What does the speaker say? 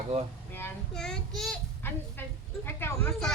แม่น อันเขาเจ้ามาซอย